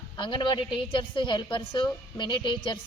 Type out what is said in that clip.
Anganwadi teachers, helpers, mini teachers.